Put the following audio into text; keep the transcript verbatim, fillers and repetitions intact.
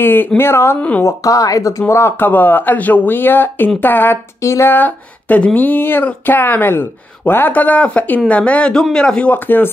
ميران وقاعدة المراقبة الجوية انتهت إلى تدمير كامل. وهكذا فإن ما دمر في وقت.